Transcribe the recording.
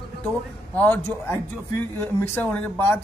तो और जो फिर मिक्सर होने के बाद।